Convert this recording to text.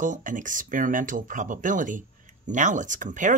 And experimental probability. Now let's compare.